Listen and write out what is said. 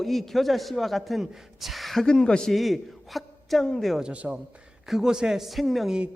이 겨자씨와 같은 작은 것이 확장되어져서 그곳에 생명이